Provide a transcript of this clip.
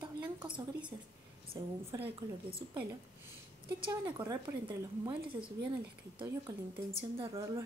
Blancos o grises, según fuera el color de su pelo, que echaban a correr por entre los muebles y subían al escritorio con la intención de robar los